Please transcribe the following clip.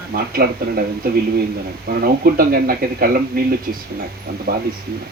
మాట్లాడుతున్నాడు, అది ఎంత విలువైందని. మనం నవ్వుకుంటాం కానీ నాకైతే కళ్ళ నీళ్ళు వచ్చేస్తుంది, నాకు అంత బాధ ఇస్తుంది.